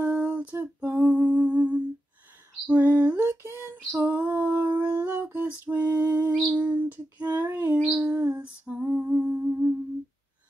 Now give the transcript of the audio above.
To bone. We're looking for a locust wind to carry us home.